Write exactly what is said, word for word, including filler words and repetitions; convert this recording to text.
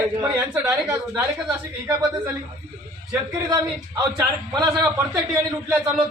पण यांचं डायरेक्ट डायरेक्टच अशी ही काय पद्धत झाली? शेतकरीच आम्ही. अहो चार, मला सांगा, प्रत्येक ठिकाणी लुटल्या चाललो.